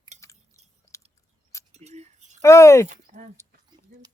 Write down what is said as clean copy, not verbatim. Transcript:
ए.